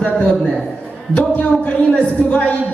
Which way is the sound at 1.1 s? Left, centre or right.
Left.